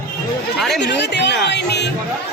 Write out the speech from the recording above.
আরে মুখ না। হয়নি।